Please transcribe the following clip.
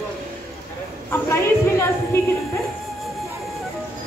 ಆ price winners ಹೀಗಿರುತ್ತೆ.